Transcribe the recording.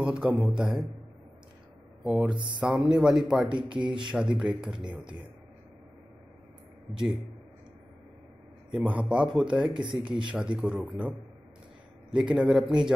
बहुत कम होता है और सामने वाली पार्टी की शादी ब्रेक करनी होती है। जी, ये महापाप होता है किसी की शादी को रोकना, लेकिन अगर अपनी।